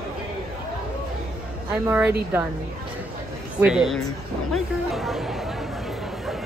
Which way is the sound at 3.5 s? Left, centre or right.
Centre.